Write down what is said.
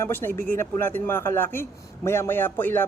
Numbers na ibigay na po natin, mga kalaki. Maya-maya po.